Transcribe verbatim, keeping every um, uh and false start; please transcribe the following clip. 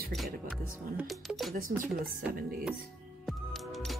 Forget about this one. But this one's from the seventies.